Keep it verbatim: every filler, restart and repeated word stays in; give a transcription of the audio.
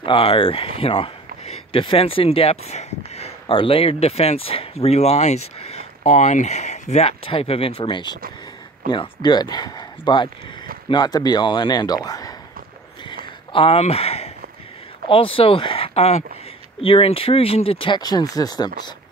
Our, you know, defense in depth, our layered defense relies on that type of information. You know, good, but not the be all and end all. Um, also, uh, your intrusion detection systems.